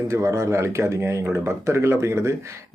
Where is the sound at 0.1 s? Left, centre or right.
Right.